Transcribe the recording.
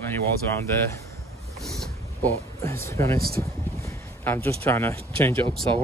Many walls around here, but to be honest, I'm just trying to change it up so.